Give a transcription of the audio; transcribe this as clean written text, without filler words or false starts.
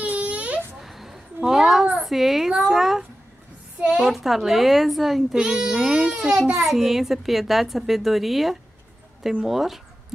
Ó, ciência, fortaleza, inteligência, consciência, piedade, sabedoria, temor.